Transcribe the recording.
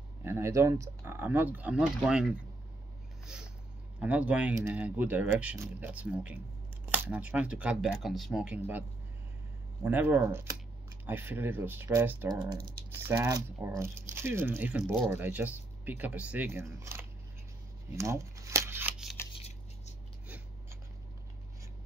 And I'm not going in a good direction with that smoking. And I'm trying to cut back on the smoking, but whenever I feel a little stressed or sad or even bored, I just pick up a cig and, you know.